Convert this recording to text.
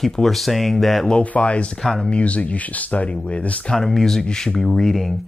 People are saying that lo-fi is the kind of music you should study with. It's the kind of music you should be reading.